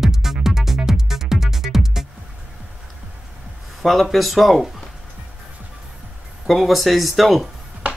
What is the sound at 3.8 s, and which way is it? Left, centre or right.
Speech, centre.